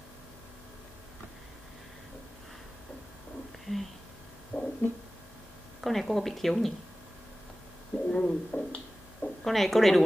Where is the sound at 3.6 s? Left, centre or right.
Centre.